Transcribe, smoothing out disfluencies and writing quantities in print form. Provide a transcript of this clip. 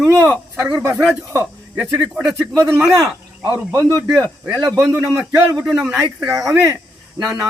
ಇವನು ಸರಗೂರು ಬಸವರಾಜು, HD ಕೋಟೆ ಚಿಕ್ಕಮದನ ಮಗ, ಅವರು ಬಂದು ಎಲ್ಲ ಬಂದು ನಮ್ಮ ಕೇಳ್ಬಿಟ್ಟು ನಮ್ಮ ನಾಯಕರಿಗೆ ಅವೇ ನಾನು.